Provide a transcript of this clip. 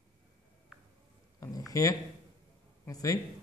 And here, you see?